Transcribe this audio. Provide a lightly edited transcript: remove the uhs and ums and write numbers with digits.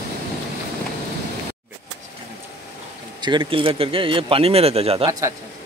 चिकट किलबैक करके ये पानी में रहता है ज़्यादा। अच्छा।